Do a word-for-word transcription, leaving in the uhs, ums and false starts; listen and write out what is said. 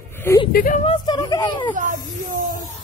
You can faster again.